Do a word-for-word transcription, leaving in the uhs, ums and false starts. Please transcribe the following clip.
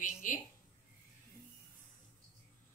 देंगे।